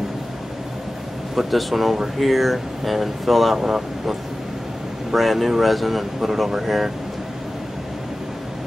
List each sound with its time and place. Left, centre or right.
1.3 s speech: centre